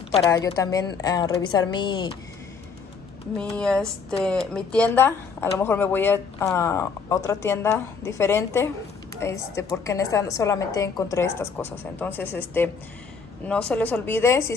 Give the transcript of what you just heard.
Para yo también revisar mi tienda. A lo mejor me voy a otra tienda diferente, porque en esta solamente encontré estas cosas. Entonces, no se les olvide, si